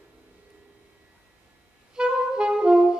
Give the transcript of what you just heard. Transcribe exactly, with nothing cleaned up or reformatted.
(no speech)